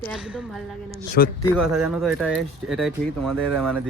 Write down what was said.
একদম ভালো লাগে না। সত্যি কথা জানো তো, এটাই ঠিক তোমাদের মানে।